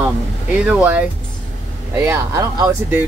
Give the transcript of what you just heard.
Either way, yeah, I don't, oh, it's a dude.